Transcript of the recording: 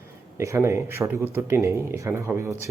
এখানে সঠিক উত্তরটি নেই, এখানে হবে হচ্ছে।